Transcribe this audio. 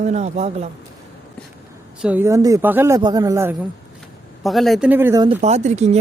வந்து நான் பார்க்கலாம். ஸோ இது வந்து பகலில் பார்க்க நல்லாயிருக்கும். பகலில் எத்தனை பேர் இதை வந்து பார்த்துருக்கீங்க?